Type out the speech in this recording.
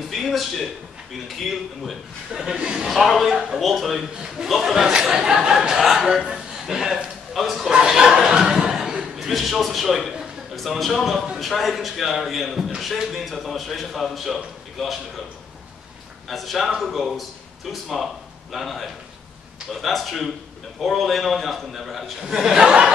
Phian istigh, bíonn an chiall amuigh. A chathaoirligh, a mholtóirí, lucht an fhreastail, a athair, do theip agus a chairde. Is mise Seosamh Seoige, agus táim anseo anocht chun sraith éicint gearr a dhéanamh ar na sé blianta atá muid tar éis a chaitheamh anseo i gColáiste na Coillte. As the seanfhocal goes, tús maith, leath na hoibre. Well, if that's true, then poor old Éanna Ó Neachtain never had a chance.